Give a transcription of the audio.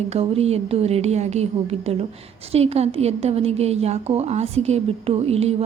ಗೌರಿ ಎದ್ದು ರೆಡಿಯಾಗಿ ಹೋಗಿದ್ದಳು. ಶ್ರೀಕಾಂತ್ ಎದ್ದವನಿಗೆ ಯಾಕೋ ಹಾಸಿಗೆ ಬಿಟ್ಟು ಇಳಿಯುವ.